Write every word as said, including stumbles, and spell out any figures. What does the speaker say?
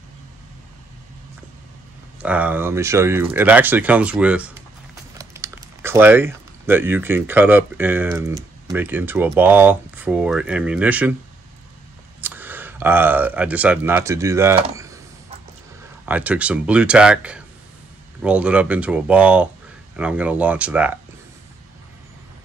Uh, let me show you. It actually comes with clay that you can cut up and make into a ball for ammunition. Uh, I decided not to do that. I took some blue tack, rolled it up into a ball, and I'm gonna launch that.